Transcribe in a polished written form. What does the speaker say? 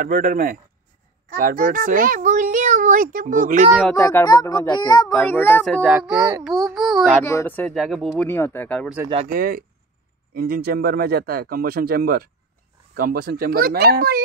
Carburettor में, carburettor से बुगली नहीं होता है। कार्बोरेटर में जाके, कार्बोरेटर से जाके बुबू नहीं होता है। कार्बोरेटर से जाके इंजन चैम्बर में जाता है, कंबशन चैम्बर में।